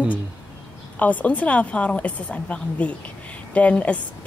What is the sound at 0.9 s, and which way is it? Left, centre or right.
A woman's voice, left.